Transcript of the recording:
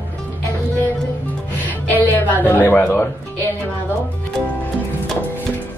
Elevador. Elevador. Elevador.